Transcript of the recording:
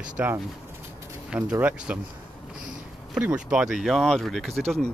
Stand and directs them pretty much by the yard really, because it doesn't.